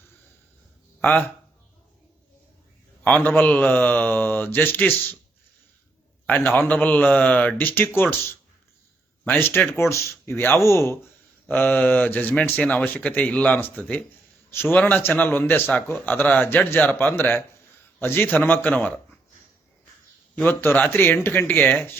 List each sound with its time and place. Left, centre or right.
1.0 s speech: left
3.0 s speech: centre
6.4 s speech: left
9.2 s speech: left
11.4 s speech: left
20.4 s speech: left